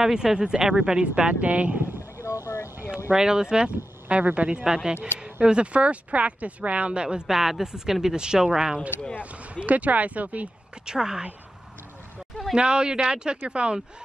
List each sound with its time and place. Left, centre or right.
0.0 s speech: centre
1.4 s speech: right
2.1 s a sound: right
3.1 s speech: centre
4.2 s speech: right
4.6 s speech: centre
7.2 s speech: centre
9.2 s speech: right
10.9 s speech: centre
12.5 s speech: right